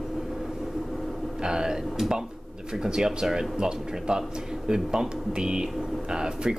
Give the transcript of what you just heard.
bump the frequency up. Sorry, I lost my train of thought. It would bump the frequency.